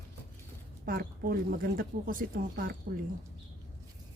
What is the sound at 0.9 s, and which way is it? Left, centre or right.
Speech, right.